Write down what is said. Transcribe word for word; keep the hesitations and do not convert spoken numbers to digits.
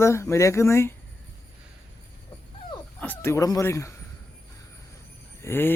മര്യാദക്ക് അസ്ഥികൂടം പോലെ. ഏയ്.